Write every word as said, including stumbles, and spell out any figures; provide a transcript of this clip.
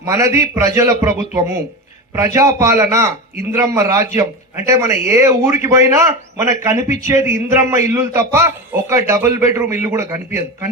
మనది ప్రజల ప్రభుత్వము, ప్రజాపాలన, ఇందిరమ్మ రాజ్యం. అంటే మన ఏ ఊరికి పోయినా మనకు కనిపించేది ఇందిరమ్మ ఇల్లులు తప్ప ఒక డబుల్ బెడ్రూమ్ ఇల్లు కూడా కనిపించదు.